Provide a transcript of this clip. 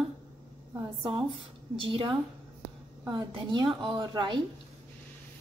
सौंफ, जीरा, धनिया और राई।